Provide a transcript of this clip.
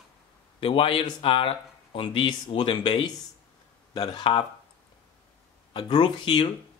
The wires are on this wooden base that have a groove here.